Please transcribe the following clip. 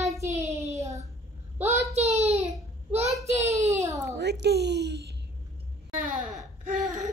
Woody. Woody.